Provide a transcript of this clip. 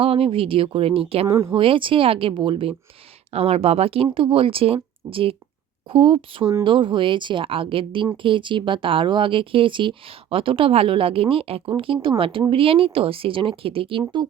আমি ভিডিও করে নিই, কেমন হয়েছে আগে বলবে। আমার বাবা কিন্তু বলছে যে খুব সুন্দর হয়েছে, আগের দিন খেয়েছি বা তারও আগে খেয়েছি অতটা ভালো লাগেনি, এখন কিন্তু মাটন বিরিয়ানি তো সেজন্য খেতে কিন্তু।